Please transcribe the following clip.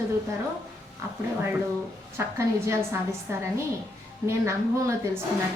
చదువుతారో అప్పుడే వాళ్ళు చక్కని విజయాలు సాధిస్తారని నేను నా అనుభవంలో తెలుసుకున్నటువంటి.